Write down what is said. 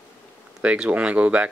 Legs will only go back